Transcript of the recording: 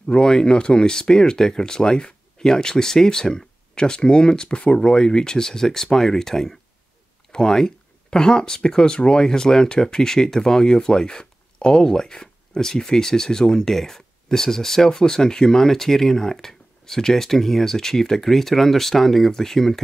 Roy not only spares Deckard's life, he actually saves him, just moments before Roy reaches his expiry time. Why? Perhaps because Roy has learned to appreciate the value of life, all life, as he faces his own death. This is a selfless and humanitarian act, suggesting he has achieved a greater understanding of the human